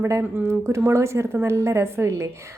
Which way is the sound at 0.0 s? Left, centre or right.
Right.